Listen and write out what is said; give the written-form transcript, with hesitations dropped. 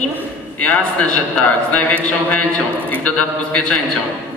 Jasne, że tak, z największą chęcią i w dodatku z pieczęcią.